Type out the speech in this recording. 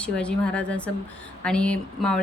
शिवाजी महाराजांचं आणि मावळे.